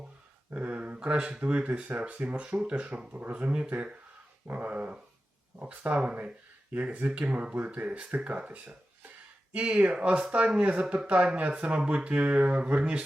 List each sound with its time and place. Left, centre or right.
0.5 s speech: right
4.4 s dog: right
5.5 s speech: right